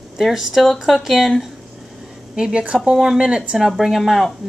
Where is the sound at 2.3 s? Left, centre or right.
Centre.